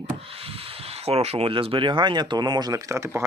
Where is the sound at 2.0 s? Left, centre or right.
Right.